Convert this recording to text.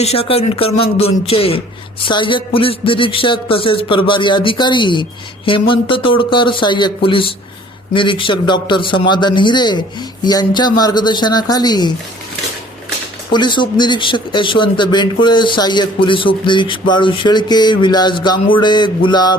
शाखा युनिट क्रमांक 2चे सहाय्यक पोलीस निरीक्षक तसेच प्रभारी अधिकारी हेमंत तोडकर, सहाय्यक पोलीस निरीक्षक डॉक्टर समाधान हिरे यांच्या मार्गदर्शनाखाली पोलीस उपनिरीक्षक यशवंत बेंडकुळे, सहाय्यक पोलीस उपनिरीक्षक बाळू शेळके, विलास गांगुडे, गुलाब.